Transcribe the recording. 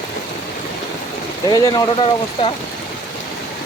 দেখেছেন অটোটার অবস্থা।